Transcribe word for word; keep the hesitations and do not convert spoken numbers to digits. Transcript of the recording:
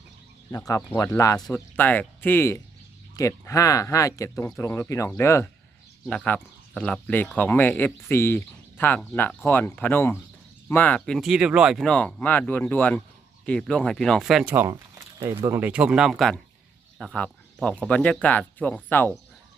นะครับงวดล่าสุดแตกที่ เจ็ดห้าห้าเจ็ดตรงๆแล้วพี่น้องเด้อ นะครับสำหรับเลขของแม่ FC ทางนครพนม มาเป็นที่เรียบร้อยพี่น้อง มาด่วนๆรีบลงให้พี่น้องแฟนช่อง ได้เบิ่งได้ชมน้ำกัน นะครับพร้อมกับบรรยากาศช่วงเช้า